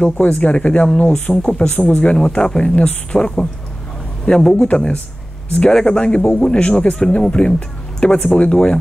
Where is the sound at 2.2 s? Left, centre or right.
Centre.